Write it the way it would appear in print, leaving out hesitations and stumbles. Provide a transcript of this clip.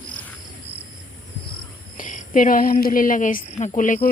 Pero alhamdulillah guys, nagkulay ko.